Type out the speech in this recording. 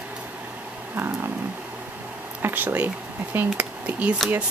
Actually, I think the easiest